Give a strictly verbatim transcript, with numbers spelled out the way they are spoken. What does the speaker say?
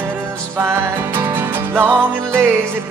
Let us find long and lazy.